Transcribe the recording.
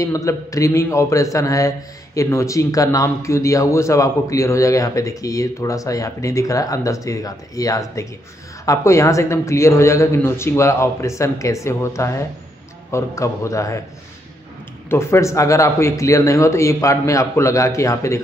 मतलब trimming operation है, ये नोचिंग का नाम क्यों दिया, वो सब आपको क्लियर हो जाएगा। यहाँ पे देखिए ये थोड़ा सा यहाँ पे नहीं दिख रहा है, अंदर से दिखाते हैं। ये यहाँ से देखिए आपको यहाँ से एकदम क्लियर हो जाएगा कि नोचिंग वाला ऑपरेशन कैसे होता है और कब होता है। तो फ्रेंड्स अगर आपको ये क्लियर नहीं हुआ तो ये पार्ट में आपको लगा के यहाँ पे दिखा।